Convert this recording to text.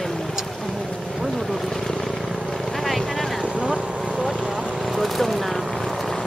โอ้โหดูดูดู อะไรคะนั่นน่ะ รถ รถเหรอ รถจมน้ำ